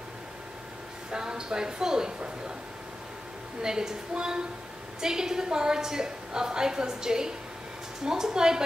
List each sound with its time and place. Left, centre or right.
1.1 s a woman's voice: centre
3.6 s a woman's voice: centre